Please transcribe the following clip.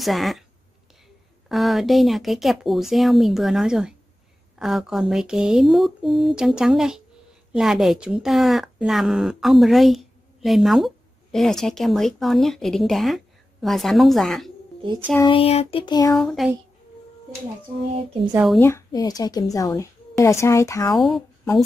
Giả. Đây là cái kẹp ủ gel mình vừa nói rồi. Còn mấy cái mút trắng trắng đây là để chúng ta làm ombre lên móng. Đây là chai kem MX Bond nhé, để đính đá và dán móng giả. Cái chai tiếp theo đây, đây là chai kiềm dầu nhé, đây là chai kiềm dầu này. Đây là chai tháo móng.